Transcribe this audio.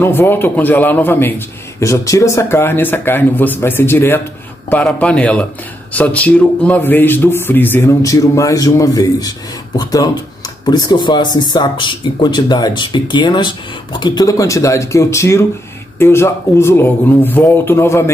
Não volto a congelar novamente. Eu já tiro essa carne, essa carne vai ser direto para a panela. Só tiro uma vez do freezer, não tiro mais de uma vez. Portanto, por isso que eu faço em sacos em quantidades pequenas, porque toda quantidade que eu tiro, eu já uso logo, não volto novamente.